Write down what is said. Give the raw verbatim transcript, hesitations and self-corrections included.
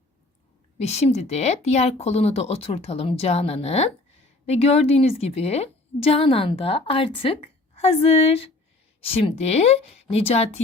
Ve şimdi de diğer kolunu da oturtalım Canan'ın. Ve gördüğünüz gibi Canan da artık hazır. Şimdi Necati.